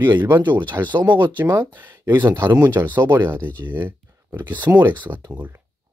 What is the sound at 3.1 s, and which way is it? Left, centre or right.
Speech, right.